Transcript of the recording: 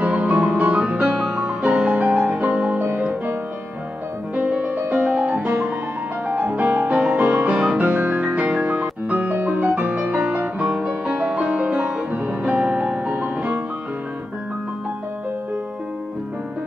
(no speech)